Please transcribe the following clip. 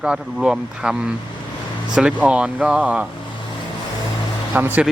ก็รวมทำ slip-on ก็ ทำ